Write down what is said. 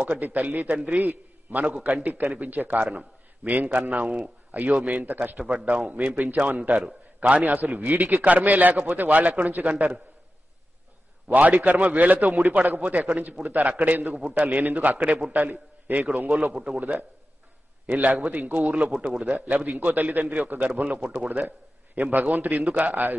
ఒకటి తల్లి తండ్రి మనకు కంటికి కనిపించే కారణం. మేం కన్నాము, అయ్యో మేంత కష్టపడ్డాం, మేం పెంచామంటారు. కానీ అసలు వీడికి కర్మే లేకపోతే వాళ్ళు ఎక్కడి నుంచి కంటారు? వాడి కర్మ వీళ్లతో ముడిపడకపోతే ఎక్కడి నుంచి పుడతారు? అక్కడే ఎందుకు పుట్టాలి? నేను ఎందుకు అక్కడే పుట్టాలి? ఏ ఇక్కడ ఒంగోలులో పుట్టకూడదా? ఏం లేకపోతే ఇంకో ఊర్లో పుట్టకూడదా? లేకపోతే ఇంకో తల్లిదండ్రి యొక్క గర్భంలో పుట్టకూడదా? ఏం భగవంతుడు ఎందుకు?